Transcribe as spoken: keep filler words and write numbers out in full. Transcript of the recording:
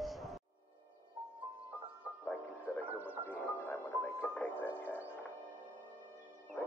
Like you said, a human being, and I'm going to make you take that chance.